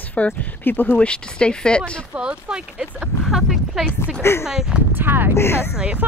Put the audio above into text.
For people who wish to stay fit. Wonderful. It's a perfect place to go play tag, personally. If